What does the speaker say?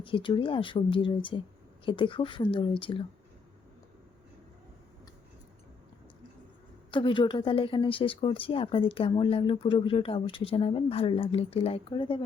খিচুড়ি আর সবজি রয়েছে, খেতে খুব সুন্দর হয়েছিল। তো ভিডিওটা তাহলে এখানে শেষ করছি। আপনাদের কেমন লাগলো পুরো ভিডিওটা অবশ্যই জানাবেন। ভালো লাগলে একটি লাইক করে দেবেন।